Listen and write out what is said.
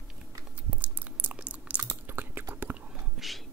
Donc là du coup pour le moment j'ai